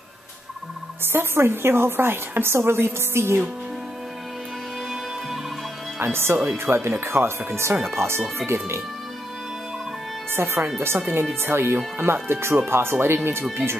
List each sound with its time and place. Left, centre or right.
1.0 s a woman's voice: right
5.9 s speech: right
6.6 s speech: right
10.3 s a woman's voice: right